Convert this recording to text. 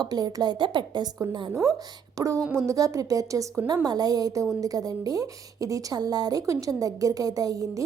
ప్లేట్లో అయితే పెట్టేసుకున్నాను. ఇప్పుడు ముందుగా ప్రిపేర్ చేసుకున్న మలై అయితే ఉంది కదండి, ఇది చల్లారి కొంచెం దగ్గరికి అయితే అయ్యింది.